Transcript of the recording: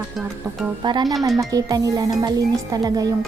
Kwarto ko para naman makita nila na malinis talaga yung